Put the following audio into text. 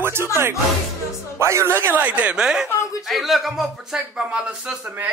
What you think? Why you looking like that, man? Hey, look, I'm overprotected by my little sister, man.